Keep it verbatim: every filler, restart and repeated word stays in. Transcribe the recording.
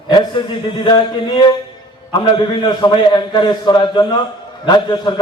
SHG দিদিরাকে নিয়ে আমরা বিভিন্ন সময়ে এনকারেজ করার জন্য রাজ্য সরকার।